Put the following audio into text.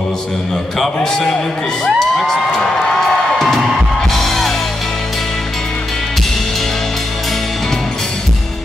Was in Cabo San Lucas, Mexico.